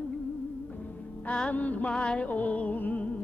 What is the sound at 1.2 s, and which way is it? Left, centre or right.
Music, left.